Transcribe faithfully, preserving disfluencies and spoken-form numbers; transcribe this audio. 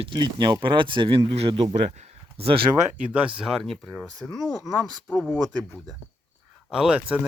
Літня операція, він дуже добре заживе і дасть гарні прирости. Ну, нам спробувати буде. Але це не.